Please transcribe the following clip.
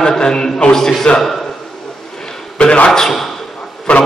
أو استهزاء، بل العكس. فلم.